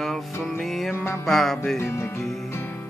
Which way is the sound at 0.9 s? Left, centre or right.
Left.